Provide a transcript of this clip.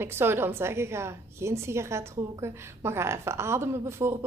Ik zou dan zeggen, ga geen sigaret roken, maar ga even ademen bijvoorbeeld.